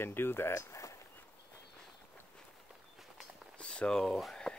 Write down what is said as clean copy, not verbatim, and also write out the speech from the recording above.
Can do that. So.